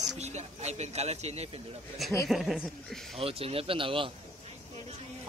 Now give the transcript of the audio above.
అయిపోయింది, colour change అయిపోయింది చూడు. ఓ చేంజ్ అయిపోయింది. అగో.